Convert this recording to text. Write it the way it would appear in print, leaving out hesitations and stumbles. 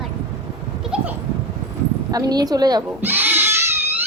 ঠিক আছে। আমি নিয়ে চলে যাব।